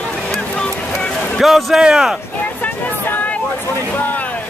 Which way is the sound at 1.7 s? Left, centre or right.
Centre.